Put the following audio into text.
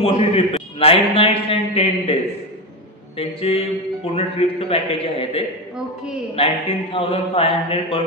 मोठी ट्रिप आहे, 9 nights and 10 days त्यांची पूर्ण ट्रिपचं पॅकेज आहे ते. 19,500 पर.